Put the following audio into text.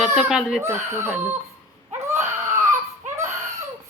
যত কাঁদবে তত ভালো।